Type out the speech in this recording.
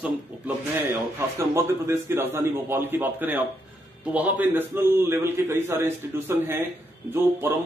उपलब्ध हैं। और खासकर मध्य प्रदेश की राजधानी भोपाल की बात करें आप, तो वहां पे नेशनल लेवल के कई सारे इंस्टीट्यूशन हैं जो